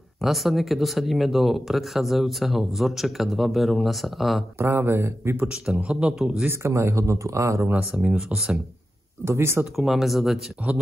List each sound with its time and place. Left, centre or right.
0.2 s speech: centre
4.6 s speech: right
5.5 s a man's voice: centre
6.5 s speech: right
7.7 s speech: centre
9.2 s speech: right
9.8 s speech: centre
10.7 s speech: right